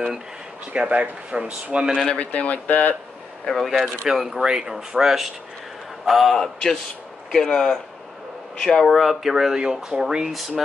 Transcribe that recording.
Just got back from swimming and everything like that. Everybody guys are feeling great and refreshed. Just gonna shower up, get rid of the old chlorine smell.